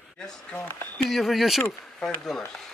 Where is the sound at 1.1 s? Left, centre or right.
Centre.